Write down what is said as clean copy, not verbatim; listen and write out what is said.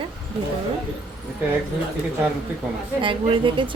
ভিতরে। এটা 1 ভরি থেকে 4 রতি কম আছে। 1 ভরি থেকে।